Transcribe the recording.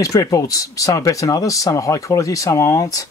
These breadboards, some are better than others, some are high quality, some aren't.